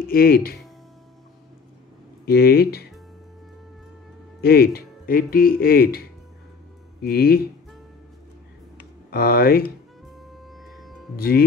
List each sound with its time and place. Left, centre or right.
0.0 s speech: left
2.2 s speech: left
4.4 s speech: left
9.1 s speech: left
10.0 s music: centre
11.1 s speech: left